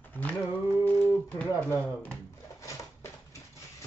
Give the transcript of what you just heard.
No problem.